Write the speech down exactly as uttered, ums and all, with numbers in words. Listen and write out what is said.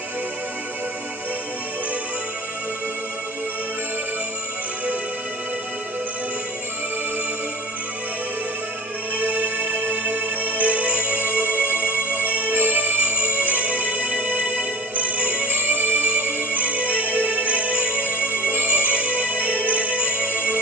(no speech)